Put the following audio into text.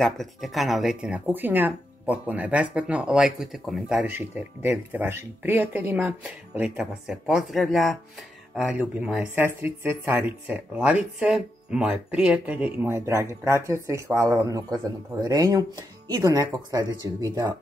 Zapratite kanal Letina kuhinja, potpuno je besplatno, lajkujte, komentarišite, delite vašim prijateljima. Leta vas sve pozdravlja, ljubi moje sestrice, carice, lavice, moje prijatelje i moje drage pratioce i hvala vam na ukazanom poverenju i do nekog sledećeg videa.